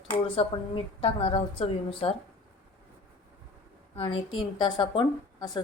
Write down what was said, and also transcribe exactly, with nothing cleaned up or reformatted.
थोडंसं आपण मीठ टाकणार आहोत चवीनुसार आणि तीन तास आपण असं.